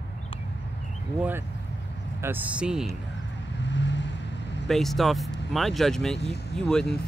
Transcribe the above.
What a scene. Based off my judgment, you wouldn't